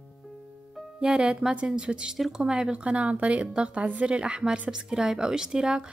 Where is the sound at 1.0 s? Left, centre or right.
Centre.